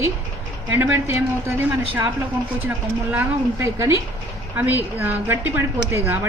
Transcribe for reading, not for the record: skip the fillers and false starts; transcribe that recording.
ఎండబెడితే ఏమవుతుంది, మన షాప్లో కొనుక్కొచ్చిన కొమ్ముల్లాగా ఉంటాయి, కానీ అవి గట్టి పడిపోతాయి కాబట్టి.